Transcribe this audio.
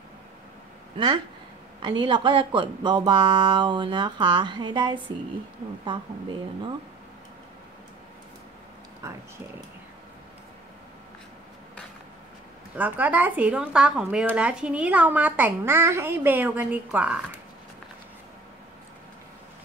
นะ อันนี้เราก็จะกดเบาๆนะคะ ให้ได้สีดวงตาของเบลเนาะ โอเค เราก็ได้สีดวงตาของเบลแล้ว ทีนี้เรามาแต่งหน้าให้เบลกันดีกว่า